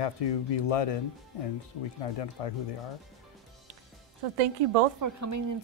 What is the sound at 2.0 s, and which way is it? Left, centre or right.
Speech, left.